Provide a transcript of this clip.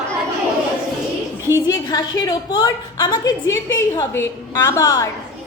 ভিজে ঘাসের ওপর আমাকে যেতেই হবে আবার।